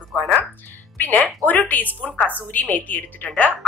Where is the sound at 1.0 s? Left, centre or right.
Left.